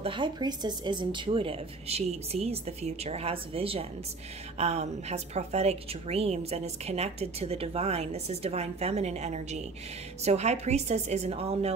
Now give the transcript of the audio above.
The High Priestess is intuitive. She sees the future, has visions, has prophetic dreams, and is connected to the divine. This is divine feminine energy. So High Priestess is an all-knowing.